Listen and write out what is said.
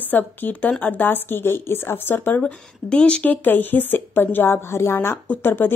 सब कीर्तन अरदास की गई। इस अवसर पर देश के कई हिस्से पंजाब, हरियाणा, उत्तर प्रदेश।